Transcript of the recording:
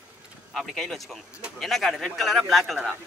அப்படி கையில் வச்சுக்கோங்க. என்ன கார்டு? ரெட் கலரா பிளாக் கலரா?